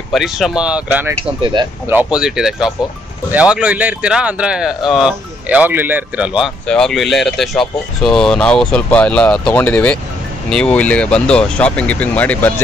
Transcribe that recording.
ಪರಿಶ್ರಮ ಗ್ರಾನೈಟ್ಸ್ ಅಂತ ಇದೆ, ಅದ್ರ ಆಪೋಸಿಟ್ ಇದೆ ಶಾಪು. ಯಾವಾಗಲೂ ಇಲ್ಲೇ ಇರ್ತೀರಾ? ಅಂದ್ರೆ ಯಾವಾಗಲೂ ಇಲ್ಲೇ ಇರ್ತೀರಲ್ವಾ? ಸೊ ಯಾವಾಗಲೂ ಇಲ್ಲೇ ಇರುತ್ತೆ ಶಾಪು. ಸೊ ನಾವು ಸ್ವಲ್ಪ ಎಲ್ಲ ತೊಗೊಂಡಿದ್ದೀವಿ. ನೀವು ಇಲ್ಲಿಗೆ ಬಂದು ಶಾಪಿಂಗ್ ಗಿಪಿಂಗ್ ಮಾಡಿ.